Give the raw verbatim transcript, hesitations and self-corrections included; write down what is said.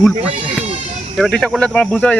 ভুল পড়ছে। এবার এটা করলে তোমরা বুঝতে পারবে।